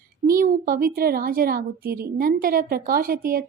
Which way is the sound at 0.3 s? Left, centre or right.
Right.